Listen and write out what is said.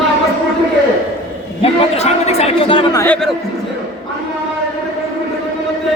একমাত্র সাংবাদিক ছাড়া কেউ দাঁড়াবে না। এ বেরো। আমি আমার।